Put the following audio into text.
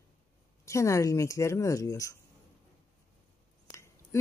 Kenar ilmeklerimi örüyorum.